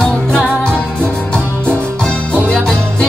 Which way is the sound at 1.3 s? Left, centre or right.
Left.